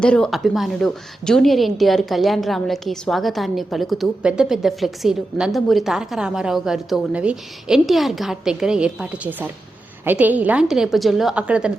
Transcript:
ఎందరో అభిమానులు జూనియర్ ఎన్టీఆర్ కళ్యాణ్ రాములకి స్వాగతాన్ని పలుకుతూ పెద్ద పెద్ద ఫ్లెక్సీలు నందమూరి తారక రామారావు గారితో ఉన్నవి ఎన్టీఆర్ ఘాట్ దగ్గర ఏర్పాటు చేశారు. అయితే ఇలాంటి నేపథ్యంలో అక్కడ తన